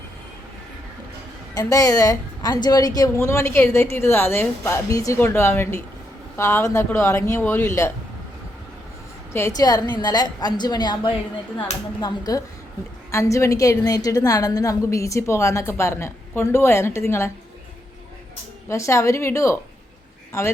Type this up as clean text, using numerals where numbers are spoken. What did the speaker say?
എന്താ ചെയ്തേ? 5 മണിക്ക് 3 മണിക്ക് എഴുന്നേറ്റിരുന്നതാ അതേ ബീച്ചിൽ കൊണ്ടുപോകാൻ വേണ്ടി. പാവം തക്കട് ഉറങ്ങിയ പോലും ഇല്ല. ചേച്ചി പറഞ്ഞു ഇന്നലെ 5 മണിയാകുമ്പോൾ എഴുന്നേറ്റ് നടന്നിട്ട് നമുക്ക് 5 മണിക്ക് എഴുന്നേറ്റിട്ട് നടന്നിട്ട് നമുക്ക് ബീച്ചിൽ പോകാമെന്നൊക്കെ പറഞ്ഞ് കൊണ്ടുപോയി. എന്നിട്ട് നിങ്ങളെ പക്ഷെ അവർ വിടുവോ? അവർ?